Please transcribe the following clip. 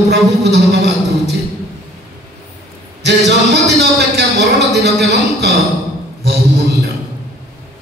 ପ୍ରଭୁଙ୍କୁ ଧନ୍ୟବାଦ ଦଉଛି ଯେ ଜନ୍ମଦିନ ଅପେକ୍ଷା ମରଣ ଦିନ କେମନ୍ତ ବହୁମୂଲ୍ୟ।